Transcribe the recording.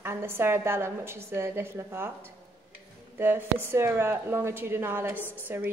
And the cerebellum, which is the littler part. The fissura longitudinalis cerebri.